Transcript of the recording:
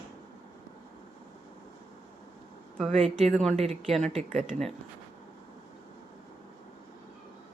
ഇപ്പോൾ വെയിറ്റ് ചെയ്ത് കൊണ്ടിരിക്കുകയാണ് ടിക്കറ്റിന്.